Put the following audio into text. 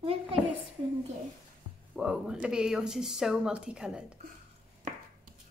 We put a spoon there. Whoa, Olivia, yours is so multicoloured.